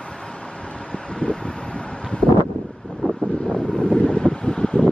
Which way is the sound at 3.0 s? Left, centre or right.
Left.